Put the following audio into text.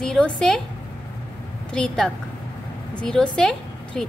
0 से 3 तक, 0 से 3।